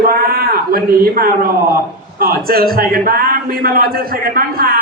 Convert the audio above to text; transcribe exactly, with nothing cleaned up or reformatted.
ว่าวันนี้มารอเอ่อเจอใครกันบ้าง มีมารอเจอใครกันบ้างคะ